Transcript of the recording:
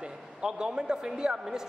हैं। और government of India, ministry.